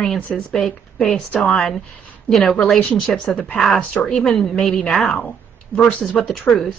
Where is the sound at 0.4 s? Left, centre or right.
Centre.